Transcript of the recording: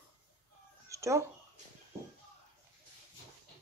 شفتوا؟